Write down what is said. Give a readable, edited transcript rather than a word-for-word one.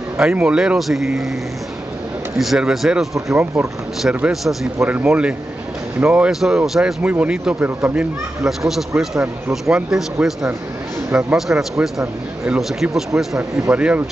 Hay moleros y cerveceros porque van por cervezas y por el mole. No, esto, o sea, es muy bonito, pero también las cosas cuestan, los guantes cuestan, las máscaras cuestan, los equipos cuestan, y para ir a luchar.